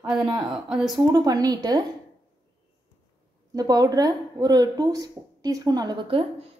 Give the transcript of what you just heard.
அதை சூடு பண்ணிவிட்டு இந்த பவுடரை ஒரு 2 டீஸ்பூன் அளவுக்கு.